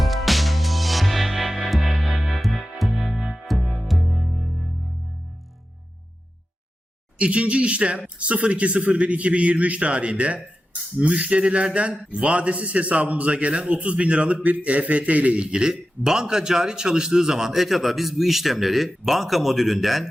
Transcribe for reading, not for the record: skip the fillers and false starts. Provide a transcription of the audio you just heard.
İkinci işlem 02.01.2023 tarihinde müşterilerden vadesiz hesabımıza gelen 30 bin liralık bir EFT ile ilgili. Banka cari çalıştığı zaman ETA'da biz bu işlemleri banka modülünden